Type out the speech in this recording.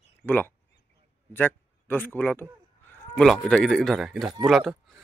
बुलाओ जैक दोस्त को, बुलाओ तो, बुलाओ इधर इधर इधर है, इधर बुलाओ तो।